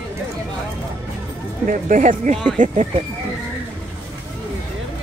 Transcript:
Bebet.